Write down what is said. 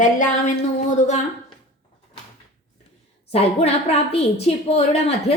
എല്ലാം എന്നു ഓതുക. സൽഗുണപ്രാപ്തി ഇച്ഛിപ്പോരുടെ മധ്യ.